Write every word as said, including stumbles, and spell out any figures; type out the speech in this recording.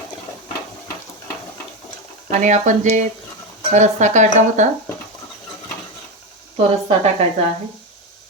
आणि आपण जे रस्सा काढला होता तो रस्सा टाकायचा आहे.